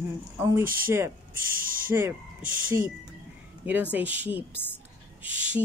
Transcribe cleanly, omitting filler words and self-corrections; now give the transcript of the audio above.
Only ship, ship, sheep. You don't say sheeps. Sheep.